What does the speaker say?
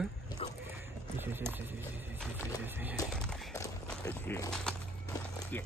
よしよしよしよしよしよしよしよしよし。